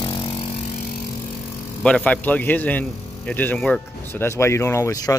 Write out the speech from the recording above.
But if I plug his in, it doesn't work. So that's why you don't always trust.